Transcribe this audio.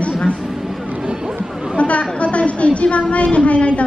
します。また交代して一番前に入られた。